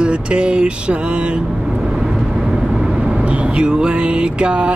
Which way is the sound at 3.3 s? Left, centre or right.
Right.